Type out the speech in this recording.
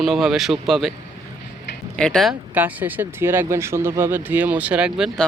পূর্ণভাবে সুখ পাবে। এটা কাজ শেষে ধুয়ে রাখবেন, সুন্দরভাবে ধুয়ে মুছে রাখবেন।